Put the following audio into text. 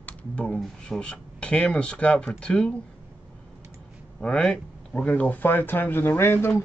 Boom. So Cam and Scott for 2. All right. We're going to go 5 times in the random.